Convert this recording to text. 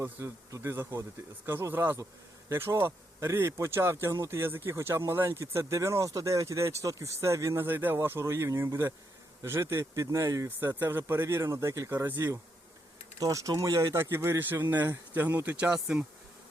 Туди заходити. Скажу зразу, якщо рій почав тягнути язики, хоча б маленькі, це 99,9% все, він не зайде у вашу роївню, він буде жити під нею і все. Це вже перевірено декілька разів. Тож чому я і так і вирішив не тягнути час цим.